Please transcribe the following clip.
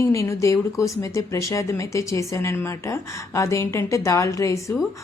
నేను దేవుడి కోసం అయితే ప్రసాదం అయితే చేశానన్నమాట. అదేంటంటే దాల్ రైసు.